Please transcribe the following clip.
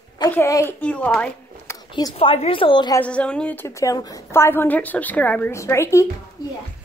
AKA Eli. He's 5 years old, has his own YouTube channel, 500 subscribers, right, E? Yeah.